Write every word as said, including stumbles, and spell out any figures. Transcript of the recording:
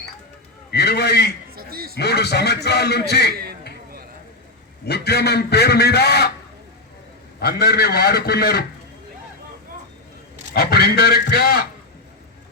ఇరవై మూడు సంవత్సరాల నుంచి ఉద్యమం పేరు మీద అందరినీ వాడుకున్నారు. అప్పుడు ఇండైరెక్ట్ గా.